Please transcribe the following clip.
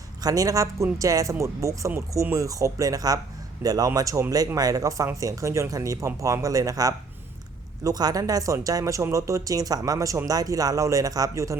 คันนี้นะครับกุญแจสมุดบุ๊กสมุดคู่มือครบเลยนะครับ เดี๋ยวเรามาชมเลขไมล์แล้วก็ฟังเสียงเครื่องยนต์คันนี้พร้อม ๆ กันเลยนะครับ ลูกค้าท่านใดสนใจมาชมรถตัวจริงสามารถมาชมได้ที่ร้านเราเลยนะครับอยู่ถน